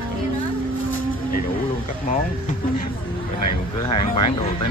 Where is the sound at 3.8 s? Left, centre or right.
Centre.